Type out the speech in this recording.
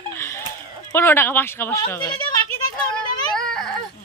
15 টাকা, 5 টাকা, 5 টাকা করে। বাকি থাকবে উনি দেবে।